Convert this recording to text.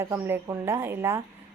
లేకుండా ఇలా.